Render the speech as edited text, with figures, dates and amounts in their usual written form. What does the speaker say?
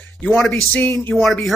You want to be seen, you want to be heard.